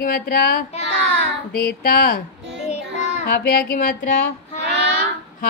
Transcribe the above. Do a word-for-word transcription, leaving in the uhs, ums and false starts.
की मात्रा देता। हा पे आ की मात्रा। हा।